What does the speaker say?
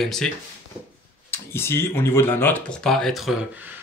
Ici, au niveau de la note, pour pas être